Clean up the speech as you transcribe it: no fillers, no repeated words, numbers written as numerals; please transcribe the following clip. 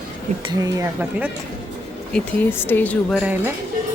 इथे यायला लागलेत. इथे स्टेज उभं राहिलं.